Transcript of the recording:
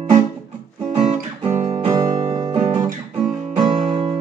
(no speech)